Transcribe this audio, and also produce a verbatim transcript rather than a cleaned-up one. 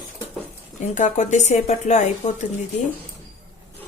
ఇంకా కొద్దిసేపట్లో అయిపోతుంది ఇది.